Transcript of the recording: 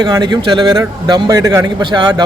കാണിക്കും, ചിലവരെ ഡംബായിട്ട് കാണിക്കും. പക്ഷേ ആ